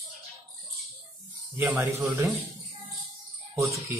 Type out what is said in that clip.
ये हमारी सोल्डरिंग हो चुकी है।